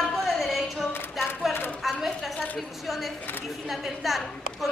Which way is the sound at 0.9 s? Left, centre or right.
Left.